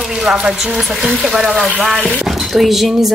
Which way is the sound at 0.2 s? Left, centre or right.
Centre.